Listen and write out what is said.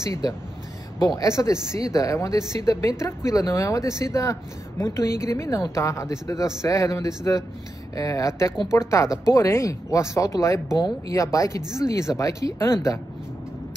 Descida. Bom, essa descida é uma descida bem tranquila, não é uma descida muito íngreme não, tá? A descida da serra é uma descida até comportada. Porém, o asfalto lá é bom e a bike desliza, a bike anda.